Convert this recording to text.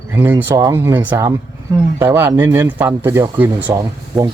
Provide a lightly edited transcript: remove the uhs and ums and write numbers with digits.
12 13 แต่ว่าเน้นๆฟันตัวเดียวคือ 12 วง